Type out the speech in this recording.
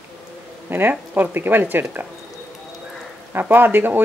ഇങ്ങനെ പുറത്തേക്ക് വലിച്ചെടുക്കാം. അപ്പോൾ അധികം.